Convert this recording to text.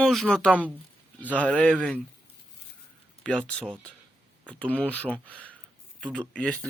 Можна там за гривень 500. Потому що тут, якщо